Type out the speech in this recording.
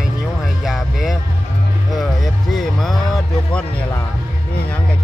หิวให้อยากเด้ เอฟซีหมดทุกคนนี่ล่ะ มีหยังก็